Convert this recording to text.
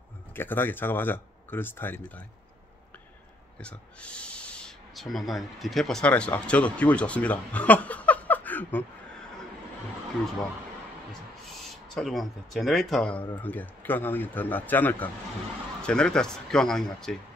깨끗하게 작업하자, 그런 스타일입니다. 그래서 천만 다행히 디페퍼 살아있어. 아, 저도 기분이 좋습니다. 어? 기분이 좋아. 그래서 차주분한테 generator를 한 개 교환하는 게 더 낫지 않을까. Generator 교환하는 게 낫지.